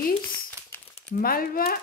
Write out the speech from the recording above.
Malva.